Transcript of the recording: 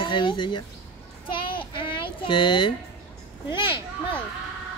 A B C. J I J J ណាមើល។